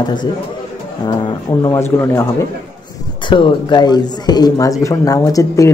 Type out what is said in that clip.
আছে, অন্য মাছগুলো নেওয়া হবে। তো গাইজ, এই মাছগুলোর নাম হচ্ছে।